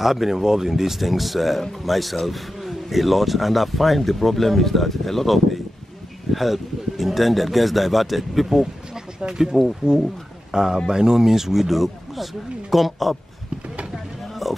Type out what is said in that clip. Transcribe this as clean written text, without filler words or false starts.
I've been involved in these things myself a lot, and I find the problem is that a lot of the help intended gets diverted. People who are by no means widows come up.